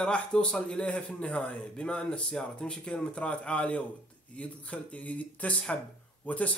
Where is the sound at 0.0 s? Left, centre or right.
Left.